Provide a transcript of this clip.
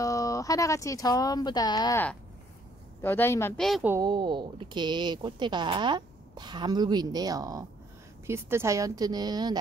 하나같이 전부 다 몇 아이만 빼고 이렇게 꽃대가 다 물고 있네요. 비스트 자이언트는.